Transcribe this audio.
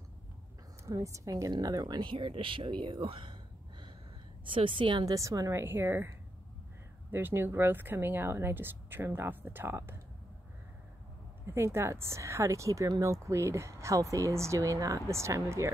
Let me see if I can get another one here to show you. So see on this one right here, there's new growth coming out, and I just trimmed off the top. I think that's how to keep your milkweed healthy, is doing that this time of year.